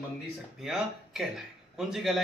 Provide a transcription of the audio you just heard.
संबंधी शक्तियां कहलाएंगी। कौन सी कहलाएंगी?